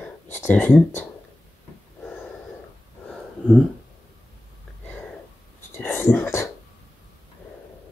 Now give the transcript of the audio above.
Visst är det fint? Mm. Visst är det fint?